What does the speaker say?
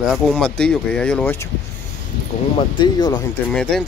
Le da con un martillo, que ya yo lo he hecho, con un martillo, los intermitentes.